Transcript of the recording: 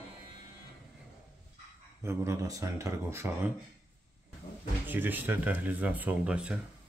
Və burada sanitar qovşağı. Və girişdə dəhlizdən solda isə.